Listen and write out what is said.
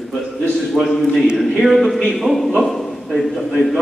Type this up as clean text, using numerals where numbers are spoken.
But this is what you need. And here are the people, look, they've got.